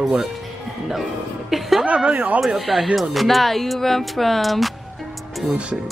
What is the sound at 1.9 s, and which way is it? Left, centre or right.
Speech, right.